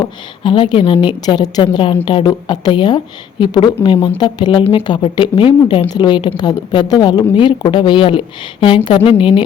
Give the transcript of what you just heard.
అలాగేనని శరత్చంద్ర అంటాడు. అత్తయ్య, ఇప్పుడు మేమంతా పిల్లలమే కాబట్టి మేము డ్యాన్సులు వేయటం కాదు, పెద్దవాళ్ళు మీరు కూడా వేయాలి. యాంకర్ని నేనే.